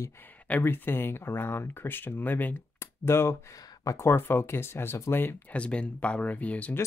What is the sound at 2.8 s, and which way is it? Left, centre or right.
Speech, left.